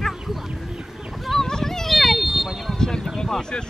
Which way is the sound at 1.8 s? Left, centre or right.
Centre.